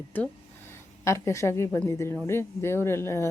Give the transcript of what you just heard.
ಇತ್ತು. ಆರ್ಕೆಸ್ಟ್ರಾಗೆ ಬಂದಿದ್ರಿ ನೋಡಿ ದೇವರೆಲ್ಲ.